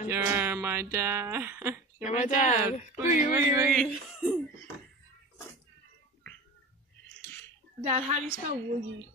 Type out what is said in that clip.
You're my dad. You're my dad. Woogie, woogie, woogie. Dad, how do you spell woogie?